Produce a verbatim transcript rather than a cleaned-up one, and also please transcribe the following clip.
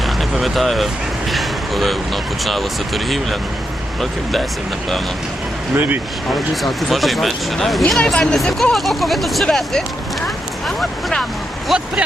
Я не пам'ятаю, коли воно почалася торгівля, ну, років десять, напевно. Не більше. Може, і менше навіть. Ніна Іванівна, з якого року ви тут живете? А от прямо. От прямо.